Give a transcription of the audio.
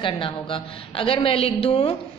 करना होगा। अगर मैं लिख दूं।